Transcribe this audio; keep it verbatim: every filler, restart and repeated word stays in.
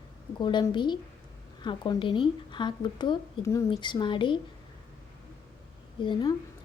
ಗೋಡಂಬಿ ಹಾಕ್ಕೊಂಡೀನಿ. ಹಾಕಿಬಿಟ್ಟು ಇದನ್ನು ಮಿಕ್ಸ್ ಮಾಡಿ ಇದನ್ನು.